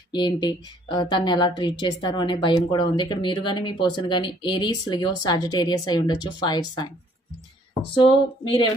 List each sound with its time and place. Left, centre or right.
0.1 s a woman's voice: centre
7.9 s a woman's voice: centre